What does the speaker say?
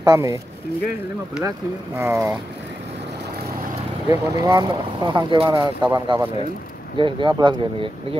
Sami. Nggih, 15 nggih. Oh. Nggih, kuningan mangke mana kapan-kapan ya. Nggih, 15 nggih niki. Niki.